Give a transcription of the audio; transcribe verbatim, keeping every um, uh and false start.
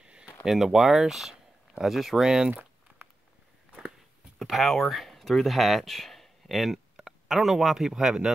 And the wires, I just ran the power through the hatch, and I don't know why people haven't done